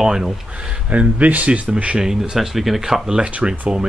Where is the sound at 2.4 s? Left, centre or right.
Centre.